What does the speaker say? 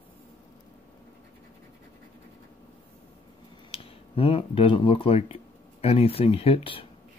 No, it doesn't look like anything hit.